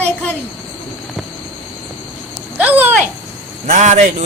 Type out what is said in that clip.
ખરી. ગયું હવે. ના રે.